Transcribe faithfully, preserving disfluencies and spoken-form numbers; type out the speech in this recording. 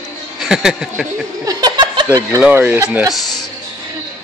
The gloriousness.